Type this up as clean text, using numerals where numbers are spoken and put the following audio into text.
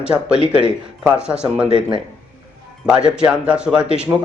पलीकडे फारसा संबंध येत नाही. भाजपचे आमदार सुभाष देशमुख.